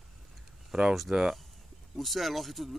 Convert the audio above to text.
Praviš, da Vse, lahko je tudi.